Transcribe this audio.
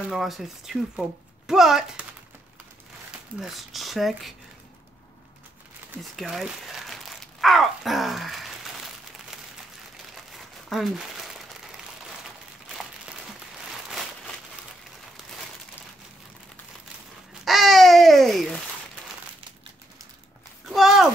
No, it's too full, but let's check this guy out. Hey! Glove!